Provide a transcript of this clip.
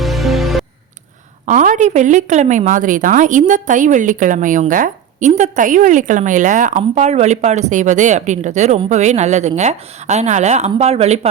ஆடி வெள்ளிக்கிழமை மாதிரி தான் இந்த தை வெள்ளிக்கிழமையுங்க. இந்த தை வெள்ளிக்கிழமையில அம்பாள் வழிபாடு செய்வது அப்படின்றது ரொம்பவே நல்லதுங்க. அதனால அம்பாள் வழிபாடு.